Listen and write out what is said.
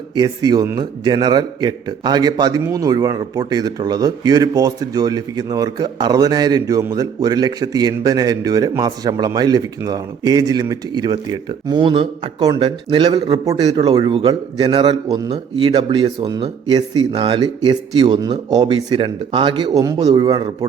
SC 1, general 8. ആകെ 13 ഒഴിവാണ് report ചെയ്തിട്ടുള്ളത്. ഈ ഒരു പോസ്റ്റിൽ ജോലി ലഭിക്കുന്നവർക്ക് 60,000 രൂപ മുതൽ 1,80,000 രൂപ വരെ മാസശമ്പളമായി ലഭിക്കുന്നതാണ്. Age limit 28. 3, accountant. നിലവിൽ റിപ്പോർട്ട് ചെയ്തിട്ടുള്ള ഒഴിവുകൾ general 1, EWS 1, SC 4, ST 1, OBC 2. ആകെ 9 ഒഴിവാണ് റിപ്പോർട്ട്.